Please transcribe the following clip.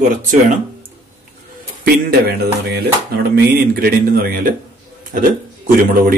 കുറച്ച് വേണം. പിന്നെ വേണ്ടതെന്ന് പറഞ്ഞാൽ നമ്മുടെ മെയിൻ ഇൻഗ്രീഡിയന്റ് എന്ന് പറഞ്ഞാൽ അത് കുരുമുളക് പൊടി.